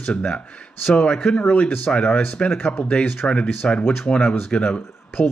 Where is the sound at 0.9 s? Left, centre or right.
Centre.